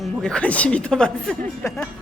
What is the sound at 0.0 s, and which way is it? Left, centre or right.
A woman's voice, centre.